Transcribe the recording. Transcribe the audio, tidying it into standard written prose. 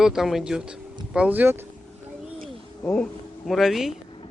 Кто там идет? Ползет? О, муравей?